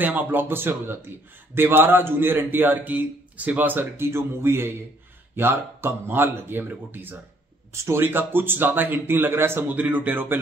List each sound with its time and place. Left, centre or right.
0.0 s a man's voice: right
3.9 s a man's voice: right
7.7 s speech: right
8.0 s a man's voice: right
9.8 s speech: right